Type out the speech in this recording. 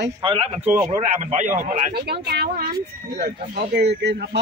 Thôi lát mình khui hùng nó ra mình bỏ vô hùng nó lại. Cho cao quá anh. Có cái.